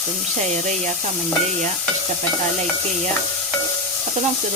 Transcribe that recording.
Share ചെയ്യുക, comment ചെയ്യുക, ഇഷ്ടപ്പെട്ടാൽ ലൈക്ക് ചെയ്യുക. അപ്പോൾ നമുക്കിത്.